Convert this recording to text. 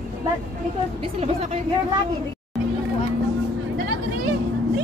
But because Sa labas na kayo. You're lucky. Dala diri.